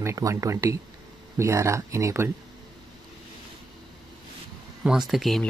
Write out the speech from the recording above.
At 120, VRR enabled. Once the game